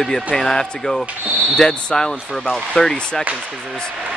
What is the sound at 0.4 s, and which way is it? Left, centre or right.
Speech, centre.